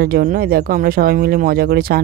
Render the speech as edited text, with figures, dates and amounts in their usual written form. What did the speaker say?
জন্য। দেখো আমরা সবাই মিলে মজা করে চান।